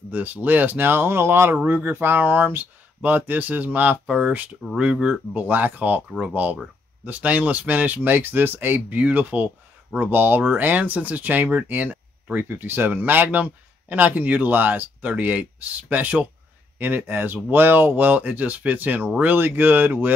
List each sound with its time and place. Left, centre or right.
0.1 s speech: right
4.6 s speech: right
12.4 s speech: right
16.7 s speech: right